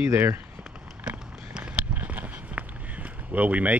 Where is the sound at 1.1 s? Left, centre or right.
Centre.